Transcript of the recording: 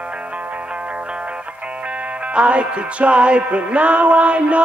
I could try, but now I know.